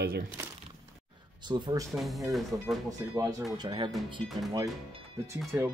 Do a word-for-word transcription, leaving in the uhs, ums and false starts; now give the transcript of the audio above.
So the first thing here is the vertical stabilizer, which I have been keeping white. The T-tail.